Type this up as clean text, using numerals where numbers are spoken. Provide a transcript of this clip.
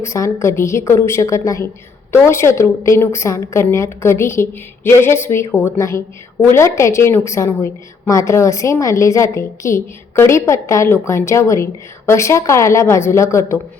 नुकसान कधीही करू शकत नाही. तो शत्रू ते नुकसान करण्यात कधीही यशस्वी होत नाही, उलट त्याचे नुकसान होईल. मात्र असे मानले जाते की कढीपत्ता लोकांच्यावरील अशा काळाला बाजूला करतो.